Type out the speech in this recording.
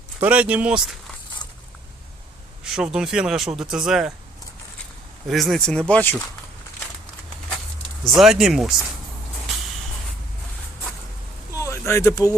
Передній мост. Що в Донфенга, що в ДТЗ. Різниці не бачу. Задній мост. Ой, дайте.